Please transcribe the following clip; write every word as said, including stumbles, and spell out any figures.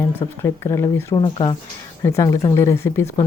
Subscribe करायला विसरू नका आणि चांगले चांगले रेसिपीज पण.